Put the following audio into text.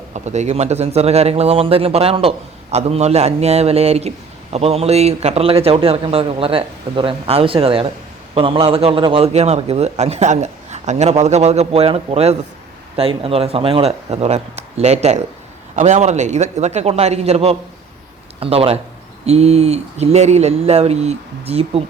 അപ്പോഴത്തേക്കും മറ്റേ സെൻസറിന്റെ കാര്യങ്ങൾ നമ്മൾ എന്തെങ്കിലും പറയാനുണ്ടോ? അതും നല്ല അന്യായ വിലയായിരിക്കും. അപ്പോൾ നമ്മൾ ഈ കട്ടറിലൊക്കെ ചവിട്ടി ഇറക്കേണ്ടതൊക്കെ വളരെ എന്താ പറയുക ആവശ്യകതയാണ്. അപ്പോൾ നമ്മളതൊക്കെ വളരെ പതുക്കെയാണ് ഇറക്കിയത്. അങ്ങനെ പതുക്കെ പതുക്കെ പോയാണ് കുറേ ടൈം എന്താ പറയുക സമയം കൂടെ എന്താ പറയുക ലേറ്റായത്. അപ്പോൾ ഞാൻ പറഞ്ഞില്ലേ, ഇതൊക്കെ കൊണ്ടായിരിക്കും ചിലപ്പോൾ എന്താ പറയുക ഈ ഹില്ലേരിയിൽ എല്ലാവരും ഈ ജീപ്പും.